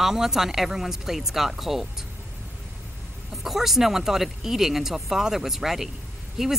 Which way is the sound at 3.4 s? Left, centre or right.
Centre.